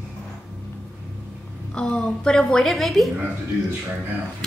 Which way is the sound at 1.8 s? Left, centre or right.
Centre.